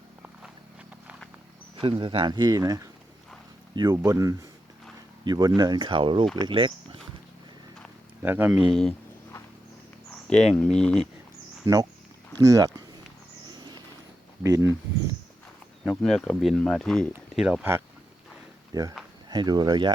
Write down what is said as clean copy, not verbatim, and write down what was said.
ซึ่งสถานที่นะ อยู่บนเนินเขาลูกเล็ก ๆ แล้วก็มีเก้งมีนกเงือก บิน นกเงือกก็บินมาที่ที่เราพัก เดี๋ยวให้ดูระยะ